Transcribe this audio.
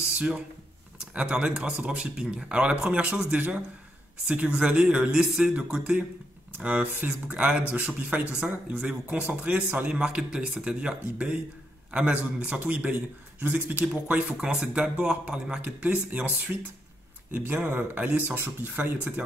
Sur Internet grâce au dropshipping. Alors la première chose déjà, c'est que vous allez laisser de côté Facebook Ads, Shopify, tout ça, et vous allez vous concentrer sur les marketplaces, c'est-à-dire eBay, Amazon, mais surtout eBay. Je vais vous expliquer pourquoi il faut commencer d'abord par les marketplaces et ensuite, eh bien, aller sur Shopify, etc.